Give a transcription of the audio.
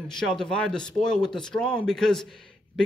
Shall divide the spoil with the strong, because